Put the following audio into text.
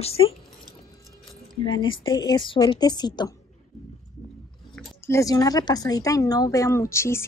Vean, este es sueltecito. Les di una repasadita y no veo muchísimo.